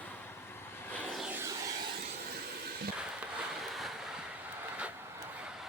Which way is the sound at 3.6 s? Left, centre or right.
Centre.